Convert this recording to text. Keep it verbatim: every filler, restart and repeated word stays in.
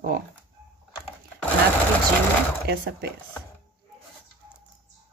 Ó, rapidinho essa peça.